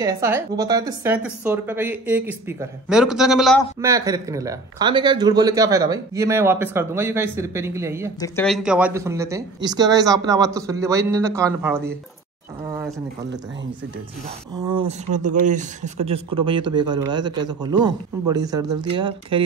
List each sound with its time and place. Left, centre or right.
0.0 s speech: centre
8.2 s speech: centre
12.6 s a sound: centre
14.7 s speech: centre